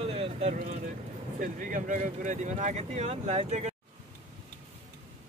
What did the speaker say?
তারপর selfie camera করে দিবেন আগে দিবেন লাইভ।